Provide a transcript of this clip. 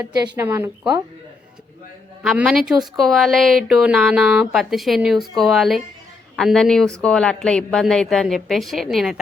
వచ్చేసినాం అనుకో, అమ్మని చూసుకోవాలి, ఇటు నాన్న పత్తి చేను చూసుకోవాలి, అందరినీ చూసుకోవాలి, అట్లా ఇబ్బంది అవుతుంది అని చెప్పేసి నేనైతే.